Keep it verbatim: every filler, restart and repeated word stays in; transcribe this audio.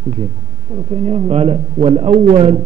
زين. قال والأول.